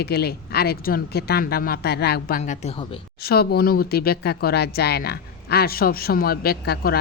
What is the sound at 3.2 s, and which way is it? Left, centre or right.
Speech, left.